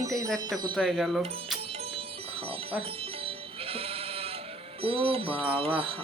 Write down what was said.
স্যানিটাইজারটা কোথায় গেল? খাবার, ও বাবা।